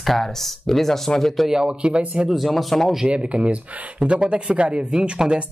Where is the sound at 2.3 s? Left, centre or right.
Centre.